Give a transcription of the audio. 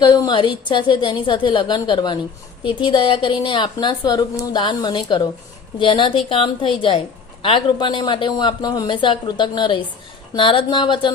કહ્યું, મારી ઈચ્છા છે તેની સાથે લગ્ન કરવાની, તેથી દયા કરીને આપના સ્વરૂપનું દાન મને કરો, જેનાથી કામ થઈ જાય. આ કૃપાને માટે હું આપનો હંમેશા કૃતજ્ઞ રહીશ. નારદના વચનો.